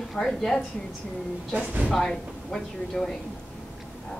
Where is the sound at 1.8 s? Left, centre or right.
Centre.